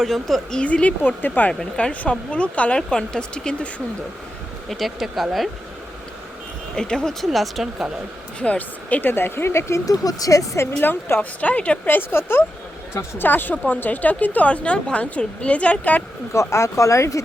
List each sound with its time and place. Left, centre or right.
0.0 s speech: centre
0.6 s a woman's voice: left
1.5 s a woman's voice: centre
4.7 s speech: centre
6.7 s speech: centre
8.4 s speech: left
9.8 s speech: left
10.8 s a woman's voice: left
11.9 s a woman's voice: left
16.3 s speech: left